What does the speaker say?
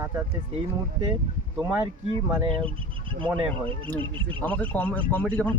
নাচাচ্ছে, সেই মুহূর্তে তোমার কি মানে মনে হয়? আমাকে কমিটি যখন।